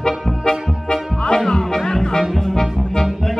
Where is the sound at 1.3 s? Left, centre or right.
Centre.